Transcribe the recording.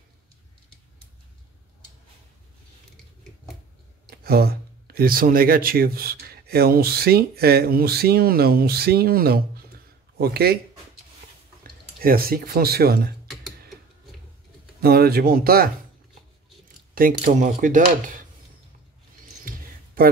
Ó, eles são negativos. É um sim, um não, um sim, um não. Ok? É assim que funciona. Na hora de montar, tem que tomar cuidado.